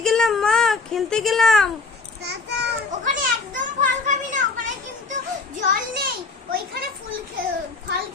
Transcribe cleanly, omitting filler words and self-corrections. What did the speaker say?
গেলাম মা, খেলতে গেলাম। ওখানে একদম ফল খাবি না, ওখানে কিন্তু জল নেই, ওইখানে ফল।